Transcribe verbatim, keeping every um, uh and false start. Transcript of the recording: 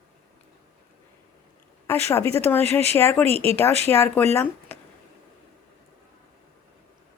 আর সবই তো তোমাদের সঙ্গে শেয়ার করি, এটাও শেয়ার করলাম।